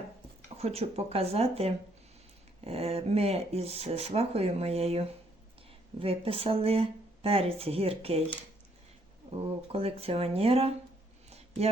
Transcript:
Хочу показати, ми із свахою моєю виписали перець гіркий у колекціонера. Я